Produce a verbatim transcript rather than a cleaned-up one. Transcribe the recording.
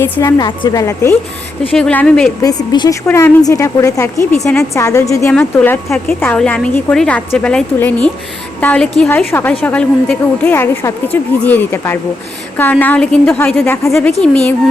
দিয়েছিলাম রাত্রেবেলাতেই। তো সেগুলো আমি বিশেষ করে আমি যেটা করে থাকি, বিছানার চাদর যদি আমার তোলার থাকে তাহলে আমি কি করি, রাত্রেবেলায় তুলে নিই। তাহলে কি হয়, সকাল সকাল ঘুম থেকে উঠেই আগে সব কিছু ভিজিয়ে দিতে পারবো। কারণ না হলে কিন্তু হয়তো দেখা যাবে কি মেয়ে ঘুম।